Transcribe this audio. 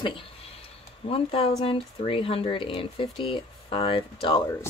$1,355.